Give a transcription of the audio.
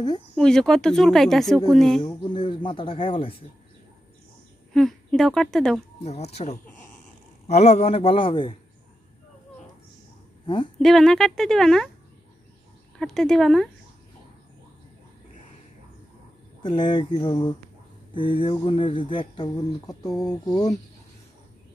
ওই যে কত চুলকাইতাছে উকুনে। উকুনের মাথাটা খাই ফেলাইছে। দাও কাটতে দাও। দাও আচ্ছা দাও, ভালো হবে, অনেক ভালো হবে। হ্যাঁ দিবা না, কাটতে দিবা না, কাটতে দিবা না। তাহলে কি পাবো? এই যে উকুনের যদি একটা উকুন, কত উকুন।